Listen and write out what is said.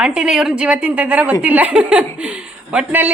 ಆಂಟಿನ ಇವ್ರನ್ನ ಜೀವ ತಿಂತ ಇದ್ದಾರ ಗೊತ್ತಿಲ್ಲ ಒಟ್ಟಿನಲ್ಲಿ.